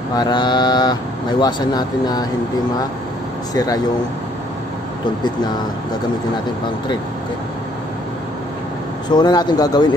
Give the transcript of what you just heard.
Para maiwasan natin na hindi masira yung tool bit na gagamitin natin pang thread. Okay. So una natin gagawin.